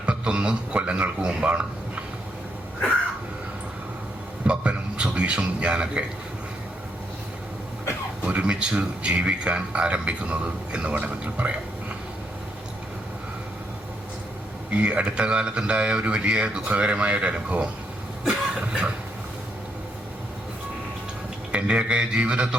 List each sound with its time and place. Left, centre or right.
0.0 s speech: right
4.4 s a man's voice: right
8.2 s speech: right
14.7 s speech: right
21.5 s speech: right